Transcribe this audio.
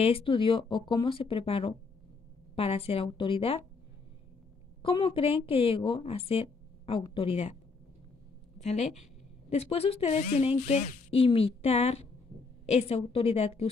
Estudió o cómo se preparó para ser autoridad? ¿Cómo creen que llegó a ser autoridad? ¿Sale? Después ustedes tienen que imitar esa autoridad que